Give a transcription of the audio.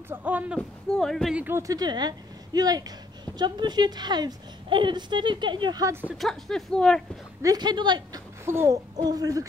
On the floor when you go to do it, you like jump a few times, and instead of getting your hands to touch the floor, they kind of like float over the